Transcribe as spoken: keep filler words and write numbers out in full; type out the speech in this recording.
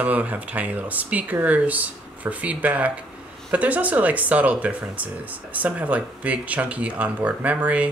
Some of them have tiny little speakers for feedback, but there's also like subtle differences. Some have like big chunky onboard memory.